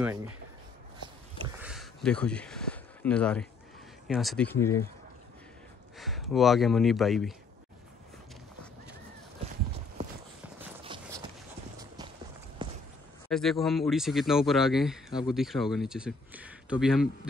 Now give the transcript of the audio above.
आएंगे। देखो जी नज़ारे यहाँ से दिख नहीं रहे। वो आ गया मुनीब भाई भी। देखो हम उड़ी से कितना ऊपर आ गए हैं, आपको दिख रहा होगा नीचे से। तो अभी हम।